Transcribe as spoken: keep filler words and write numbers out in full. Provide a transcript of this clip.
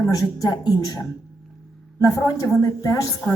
Життя іншим. На фронті вони теж складають.